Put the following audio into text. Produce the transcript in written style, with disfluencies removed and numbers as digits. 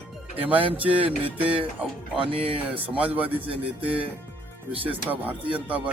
MIMचे नेते आणि समाजवादीचे नेते, विशेषतः भारतीय जनता.